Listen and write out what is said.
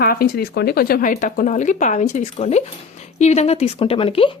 Half inch తీసుకోండి, కొంచెం height తక్కువ ఉన్న వాళ్ళకి పావు ఇంచ్ తీసుకోండి. ఈ విధంగా తీసుకుంటే మనకి